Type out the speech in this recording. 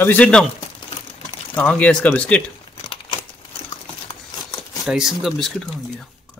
अभी sit down. कहाँ गया इसका बिस्किट? टाइसन का बिस्किट कहाँ गया?